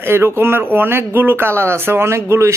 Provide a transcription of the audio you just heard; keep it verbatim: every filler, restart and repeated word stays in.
এরকমের অনেকগুলো কালার আছে, অনেকগুলো।